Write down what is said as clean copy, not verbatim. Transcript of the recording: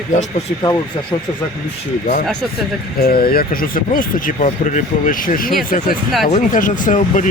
Я ж поцікавився, що це за ключі, да? А що це за Я кажу, це просто типа приліпили чи що це Ні, це щось значить. А він каже, це оберіг.